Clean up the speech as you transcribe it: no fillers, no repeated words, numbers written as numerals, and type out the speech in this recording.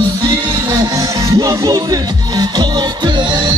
Zginę. Łobuzy! To ty.